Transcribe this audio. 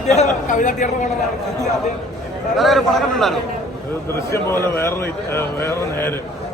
കവിത theatre ഓണറാണ്. വേറെ ഒരു പടം കണ്ടിട്ടുണ്ടായിരുന്നു. ദൃശ്യം പോലെ വേറെ വേറെ നേര്.